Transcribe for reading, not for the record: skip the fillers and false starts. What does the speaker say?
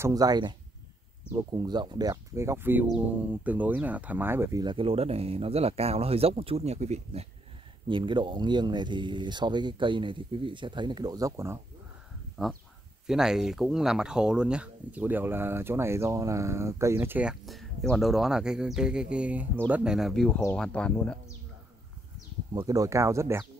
Sông Dây này vô cùng rộng đẹp, cái góc view tương đối là thoải mái, bởi vì là cái lô đất này nó rất là cao, nó hơi dốc một chút nha quý vị này. Nhìn cái độ nghiêng này thì so với cái cây này thì quý vị sẽ thấy là cái độ dốc của nó. Đó. Phía này cũng là mặt hồ luôn nhé, chỉ có điều là chỗ này do là cây nó che, chứ còn đâu đó là cái lô đất này là view hồ hoàn toàn luôn á, một cái đồi cao rất đẹp.